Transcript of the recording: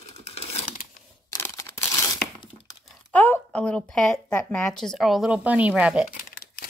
Oh, a little pet that matches. Oh, a little bunny rabbit.